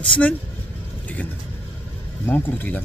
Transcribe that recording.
Ցնեն, կգնան։ Մանկուրտ։